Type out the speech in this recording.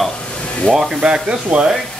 Walking back this way.